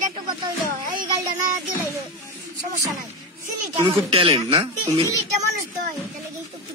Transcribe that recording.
একটা কথা হইলো, এই গাড়িটা না দিলেই সমস্যা নাই। তুমি খুব ট্যালেন্ট না? তুমি সিলেটটা মানুষ তো, এটা লেগেই তো।